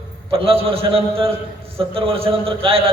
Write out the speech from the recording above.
50 वर्षानंतर, 70 वर्षानंतर काय?